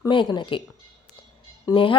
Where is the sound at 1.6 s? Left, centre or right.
Left.